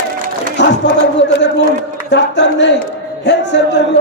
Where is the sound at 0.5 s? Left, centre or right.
Left.